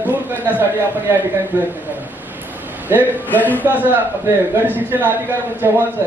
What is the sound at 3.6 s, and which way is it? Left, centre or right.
A man's voice, right.